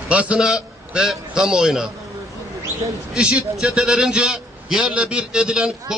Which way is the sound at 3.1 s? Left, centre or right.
Centre.